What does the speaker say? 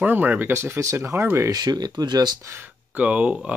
Firmware, because if it's a hardware issue, it will just go